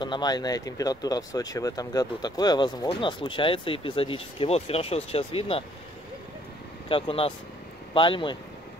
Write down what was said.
Аномальная температура в Сочи в этом году. Такое возможно, случается эпизодически. Вот, хорошо сейчас видно, как у нас пальмы.